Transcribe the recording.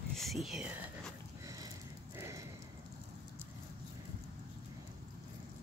See here.